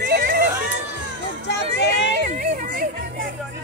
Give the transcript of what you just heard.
Good job, Dave!